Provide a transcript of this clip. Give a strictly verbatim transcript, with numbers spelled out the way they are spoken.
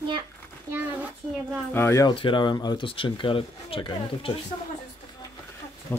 Nie, ja nawet ci nie brałam. A ja otwierałem, ale to skrzynkę, ale czekaj, no to wcześniej. W samochodzie zostawiłam. No.